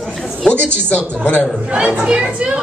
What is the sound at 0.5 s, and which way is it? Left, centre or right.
Speech, left.